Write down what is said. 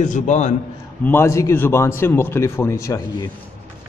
ज़ुबान माजी की ज़ुबान से मुख्तलिफ होनी चाहिए।